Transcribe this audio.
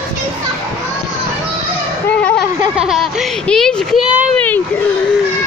He's coming.